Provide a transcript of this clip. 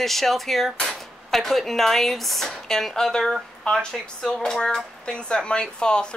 This shelf here, I put knives and other odd-shaped silverware, things that might fall through.